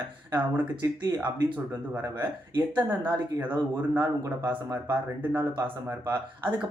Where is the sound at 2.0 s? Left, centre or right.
Right.